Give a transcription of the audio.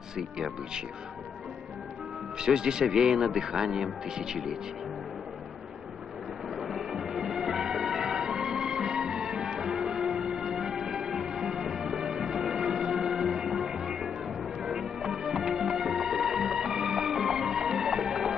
И обычаев. Все здесь овеяно дыханием тысячелетий.